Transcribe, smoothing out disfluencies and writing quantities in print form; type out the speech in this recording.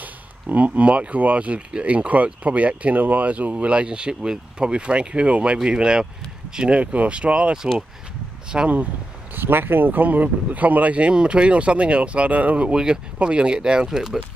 Mycorrhizal, in quotes, probably actinorhizal relationship with probably Frankia, or maybe even our generic Australis, or some smattering combination in between or something else. I don't know, but we're probably going to get down to it. But